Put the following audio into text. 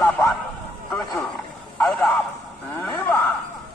8, 7, 6, 5.